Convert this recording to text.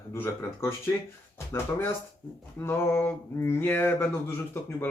Duże prędkości. Natomiast no, nie będą w dużym stopniu.